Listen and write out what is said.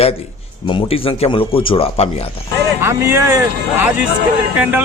હતી. એમાં મોટી સંખ્યામાં લોકો જોડાવા પામ્યા હતા. हम ये आज इसके लिए कैंडल।